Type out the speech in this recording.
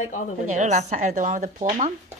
Like all the windows. Last time, the one with the pool, Mom?